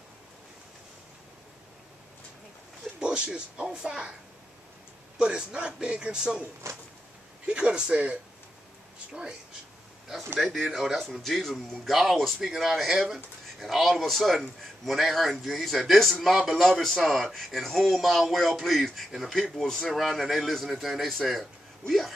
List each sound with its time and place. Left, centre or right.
3.0 s a man's voice: centre
5.2 s a man's voice: centre
6.7 s a sound: right
7.4 s speech: centre
10.4 s speech: centre